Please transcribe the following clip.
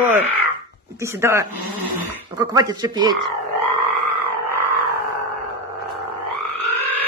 Иди сюда. Ну-ка, хватит шипеть.